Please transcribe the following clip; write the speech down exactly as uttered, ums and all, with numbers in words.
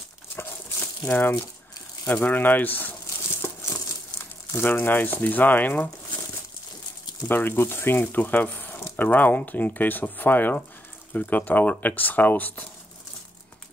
And a very nice, very nice design. Very good thing to have around in case of fire. We've got our exhaust.